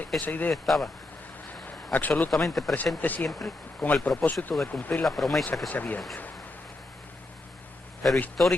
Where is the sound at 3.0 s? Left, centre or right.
Left.